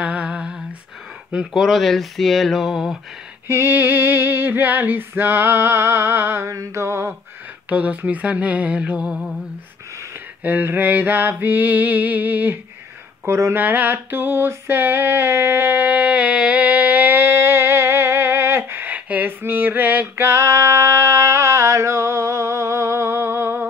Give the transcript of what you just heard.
Un coro del cielo y realizando todos mis anhelos. El rey David coronará tu ser. Es mi regalo.